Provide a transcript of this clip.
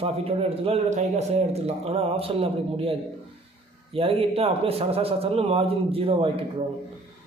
ப்ராஃபிட்டோடு எடுத்துக்கலாம், இல்லை கை காசே எடுத்துக்கலாம். ஆனால் ஆப்ஷனில் அப்படி முடியாது. இறங்கிட்டா அப்படியே சட சட சடன்னு மார்ஜின் ஜீரோ ஆக்கிட்டுருவாங்க.